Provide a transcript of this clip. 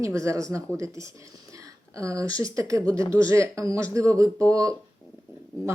Ви зараз знаходитесь. Щось таке буде дуже, можливо, ви по